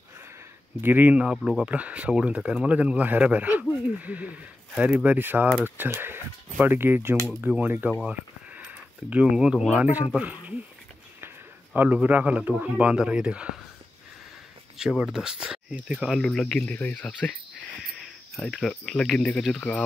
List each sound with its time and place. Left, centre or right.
0.7 s speech: right
1.1 s speech: centre; by 7.9 s right
9.1 s speech: centre
11.1 s speech: right; by 13.5 s centre
14.8 s speech: centre
15.9 s speech: centre
16.6 s speech: left
18.6 s speech: centre